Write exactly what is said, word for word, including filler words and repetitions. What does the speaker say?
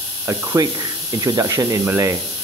A quick introduction in Malay.